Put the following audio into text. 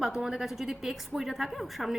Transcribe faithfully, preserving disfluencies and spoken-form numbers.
বা তোমাদের কাছে যদি টেক্সট বইটা থাকে সামনে।